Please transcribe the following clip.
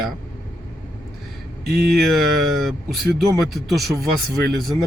І усвідомити те, що в вас вилізе.